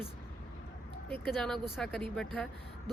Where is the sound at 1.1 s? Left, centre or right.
Centre.